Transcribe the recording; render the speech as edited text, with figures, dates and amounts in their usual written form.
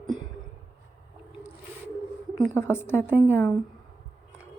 ఇంకా ఫస్ట్ అయితే ఇంకా.